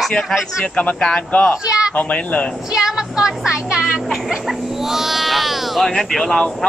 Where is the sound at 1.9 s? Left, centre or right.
Left.